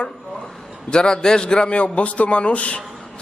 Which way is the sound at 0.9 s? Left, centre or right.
Centre.